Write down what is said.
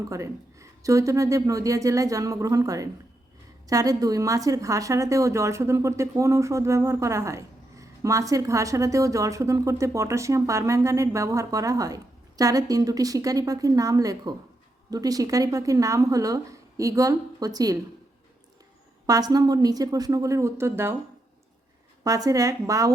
করেন। চৈতন্যদেব নদিয়া জেলায় জন্মগ্রহণ করেন। 4-2, মাছের ঘা সারাতে ও জল শোধন করতে কোন ঔষধ ব্যবহার করা হয়? মাছের ঘা সারাতে ও জল শোধন করতে পটাশিয়াম পারম্যাঙ্গানেট ব্যবহার করা হয়। 4-3, দুটি শিকারি পাখির নাম লেখো। দুটি শিকারি পাখির নাম হলো ঈগল ও চিল। 5 নম্বর, নিচের প্রশ্নগুলির উত্তর দাও। 5-1, বা।